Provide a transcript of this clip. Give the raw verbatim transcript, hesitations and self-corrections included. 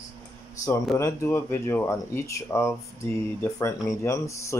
So I'm gonna do a video on each of the different mediums so